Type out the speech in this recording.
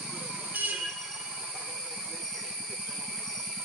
(no speech)